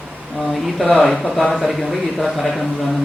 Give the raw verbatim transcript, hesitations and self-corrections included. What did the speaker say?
ಆ, ಈ ಥರ ಇಪ್ಪತ್ತಾರನೇ ತಾರೀಕಿನವರೆಗೆ ಈ ಥರ ಕಾರ್ಯಕ್ರಮಗಳನ್ನು.